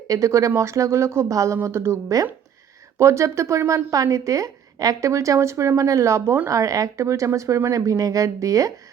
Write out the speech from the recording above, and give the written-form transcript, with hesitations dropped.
এতে করে মশলাগুলো খুব ভালো মতো ঢুকবে। পর্যাপ্ত পরিমাণ পানিতে 1 টেবিল চামচ পরিমাণে লবণ আর 1 টেবিল চামচ পরিমাণে ভিনেগার দিয়ে।